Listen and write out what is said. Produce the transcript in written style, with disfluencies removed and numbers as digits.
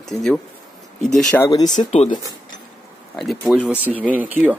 Entendeu? E deixa a água descer toda. Aí depois vocês vêm aqui, ó.